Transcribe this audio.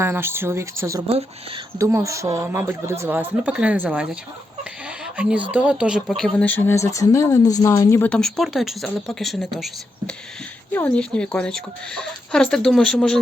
Наш чоловік це зробив, думав, що, мабуть, будуть залазити. Ну, поки не залазять. Гніздо теж поки вони ще не зацінили, не знаю, ніби там шпортають щось, але поки що не то щось. І он їхнє віконечко. Зараз так думаю, що може.